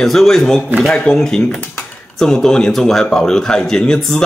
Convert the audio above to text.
所以为什么古代宫廷这么多年，中国还保留太监？因为知道。